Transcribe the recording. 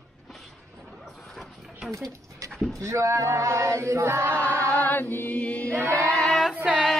Joyeux anniversaire.